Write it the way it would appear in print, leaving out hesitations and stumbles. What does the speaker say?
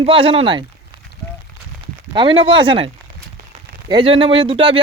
আছে না নাই? কামিনও আছে নাই, এই জন্য বলছি দুটা বিয়া।